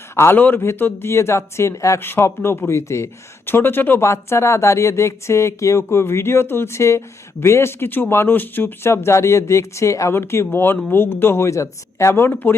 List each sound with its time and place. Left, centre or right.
0.3 s speech: left
4.0 s speech: left
10.2 s speech: left